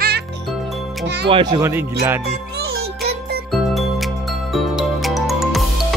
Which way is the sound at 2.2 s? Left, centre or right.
Right.